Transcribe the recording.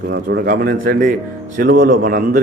చూడ గమనించండి, సిలువలో మనందరి.